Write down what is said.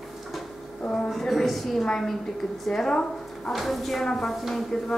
Trebuie să fie mai mic decât 0, atunci n aparține intervalului.